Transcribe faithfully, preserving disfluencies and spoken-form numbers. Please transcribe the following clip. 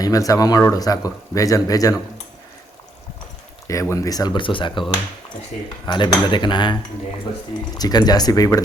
ಇಮೇಲೆ ಸಮ ಮಾಡೋಡು ಸಾಕು. ಬೇಜಾನ್ ಬೇಜಾನು. ಏ, ಒಂದು ವಿಸಲ್ ಬರ್ಸು ಸಾಕು. ಅಷ್ಟೇ. ಆಲೆ ಬೆಲ್ಲದೆ ಕಣ. ಒಂದು ಎರಡು ಬರ್ಸ್ತೀನಿ. ಚಿಕನ್ ಜಾಸ್ತಿ ಬೇಯ್ಬಿಡ್ದು.